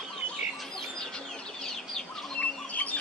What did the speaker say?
(no speech)